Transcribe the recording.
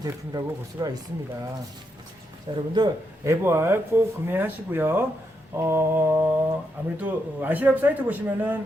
제품이라고 볼 수가 있습니다. 자, 여러분들 에보알 꼭 구매하시고요. 아무래도 아시아 사이트 보시면은